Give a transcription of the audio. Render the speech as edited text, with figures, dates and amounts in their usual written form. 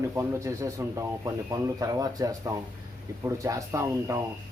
కొన్ని పనులు చేసేసి ఉంటాం, కొన్ని పనులు తర్వాత చేస్తాం, ఇప్పుడు చేస్తూ ఉంటాం.